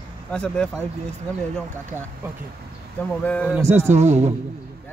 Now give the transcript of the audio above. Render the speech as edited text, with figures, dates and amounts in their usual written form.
Na sɛ bɛyɛ 5 years na meyɛ young kakra. Sɛ mo bɛyɛ. Na sɛ still woyɛ young.